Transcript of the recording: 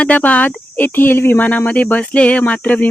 अहमदाबाद येथील विमानामध्ये बसले, मात्र.